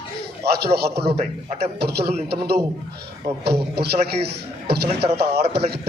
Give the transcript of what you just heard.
ఆస్తులు హక్కులు ఉంటాయి. అంటే పురుషులు ఇంతకుముందు పురుషులకి తర్వాత ఆడపిల్లకి.